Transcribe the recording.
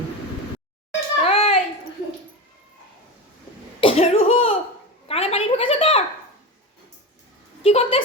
এই রুহু, কানে পানি ঢুকেছে তো? কি করতে?